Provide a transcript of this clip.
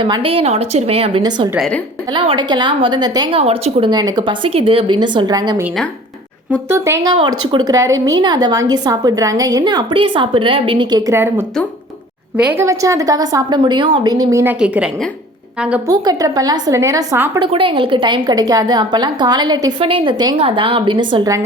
மண்டையை நான் உடைச்சிருவேன் அப்படின்னு சொல்றாரு. அதெல்லாம் உடைக்கலாம், முதல்ல இந்த தேங்காய் உடச்சு கொடுங்க, எனக்கு பசிக்குது அப்படின்னு சொல்றாங்க மீனா. முத்து தேங்காவை உடச்சு கொடுக்குறாரு. மீனா அதை வாங்கி சாப்பிட்றாங்க. என்ன அப்படியே சாப்பிட்ற அப்படின்னு கேட்குறாரு முத்து. வேக வச்சா அதுக்காக சாப்பிட முடியும் அப்படின்னு மீனா கேட்குறாங்க. நாங்கள் பூ கட்டுறப்பெல்லாம் சில நேரம் சாப்பிட கூட எங்களுக்கு டைம் கிடைக்காது, அப்போல்லாம் காலையில் டிஃபனே இந்த தேங்காய் தான் அப்படின்னு சொல்கிறாங்க.